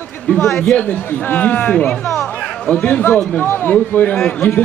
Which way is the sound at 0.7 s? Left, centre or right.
Left.